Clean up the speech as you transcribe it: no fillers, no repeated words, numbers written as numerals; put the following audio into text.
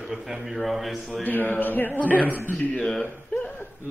With him, you're obviously Dan's the.